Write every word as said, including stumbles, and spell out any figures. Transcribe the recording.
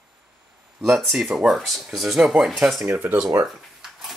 Let's see if it works, because there's no point in testing it if it doesn't work.